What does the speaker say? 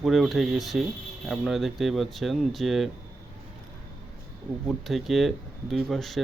উপরে উঠে গেছি, আপনারা দেখতেই পাচ্ছেন যে উপর থেকে দুই পাশে।